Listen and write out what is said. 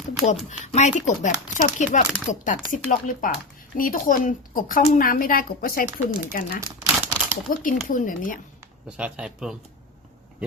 กบไม่ที่กบแบบชอบคิดว่ากบตัดซิปล็อกหรือเปล่า มีทุกคนกบเข้าห้องน้ำไม่ได้กบก็ใช้พรุนเหมือนกันนะ กบก็กินพรุนแบบนี้ ภาษาไทยปรุง.